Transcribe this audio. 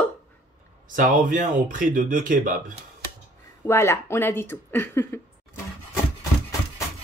Ça revient au prix de deux kebabs. Voilà, on a dit tout.